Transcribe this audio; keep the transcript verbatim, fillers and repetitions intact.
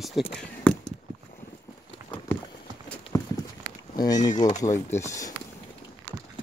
Stick, and it goes like this.